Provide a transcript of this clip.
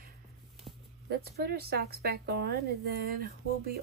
Let's put her socks back on and then we'll be